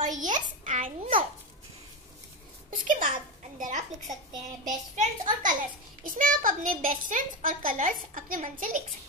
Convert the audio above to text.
और yes and no. उसके बाद अंदर आप लिख सकते हैं बेस्ट फ्रेंड्स और कलर्स। इसमें आप अपने बेस्ट फ्रेंड्स और कलर्स अपने मन से लिख सकते हैं।